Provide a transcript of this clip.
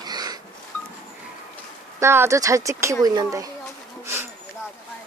나 아주 잘 찍히고 있는데.